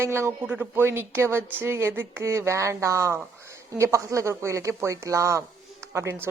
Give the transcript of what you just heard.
எங்களை அங்கே கூட்டிட்டு போய் நிற்க வச்சு எதுக்கு, வேண்டாம், இங்கே பக்கத்தில் இருக்கிற கோயிலுக்கே போய்க்கலாம் அப்படின்னு சொல்லி.